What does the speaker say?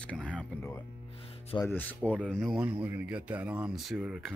Going to happen to it. So I just ordered a new one. We're going to get that on and see what it